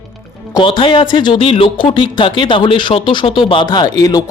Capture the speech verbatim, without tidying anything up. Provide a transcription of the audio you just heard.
কথায় আছে, যদি লক্ষ্য ঠিক থাকে তাহলে শত শত বাধা এ লক্ষ্য।